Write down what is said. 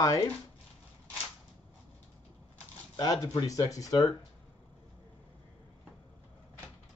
That's a pretty sexy start.